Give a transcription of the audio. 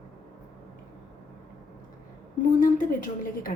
മൂന്നാമത്തെ ബെഡ്റൂമിലേക്ക്.